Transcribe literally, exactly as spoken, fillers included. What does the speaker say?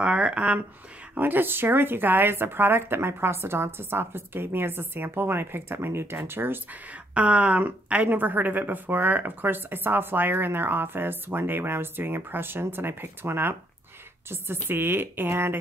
Are. Um, I wanted to share with you guys a product that my prosthodontist office gave me as a sample when I picked up my new dentures. Um, I had never heard of it before. Of course, I saw a flyer in their office one day when I was doing impressions, and I picked one up just to see, and I